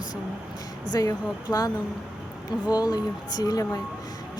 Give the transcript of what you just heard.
За Його планом, волею, цілями.